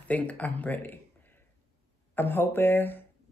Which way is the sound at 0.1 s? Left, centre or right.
Centre.